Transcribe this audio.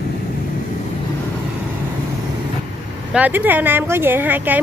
Rồi tiếp theo nay em có về hai cây.